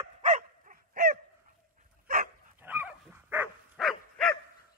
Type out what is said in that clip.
(no speech)